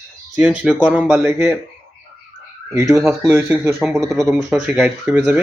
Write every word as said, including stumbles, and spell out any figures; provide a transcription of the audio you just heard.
সৃজনশীল ক নাম্বার লিখে ইউটিউবে সার্চ করলে সৃজনশীল সম্পূর্ণতা তোমরা সরাসরি গাইড থেকে পেয়ে যাবে।